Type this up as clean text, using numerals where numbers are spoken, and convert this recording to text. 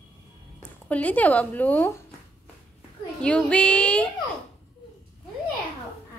ଖୋଲିଦିଅ Bablu. UB.